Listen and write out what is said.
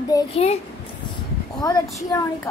देखें, बहुत अच्छी है हमारी।